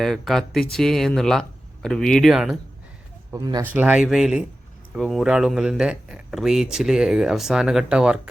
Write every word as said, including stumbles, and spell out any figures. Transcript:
കത്തിച്ച് എന്നുള്ള ഒരു വീഡിയോ ആണ്. അപ്പം നാഷണൽ ഹൈവേയിൽ ഇപ്പോൾ ഊരാളുങ്കലിന്റെ റീച്ചിൽ അവസാനഘട്ട വർക്ക്.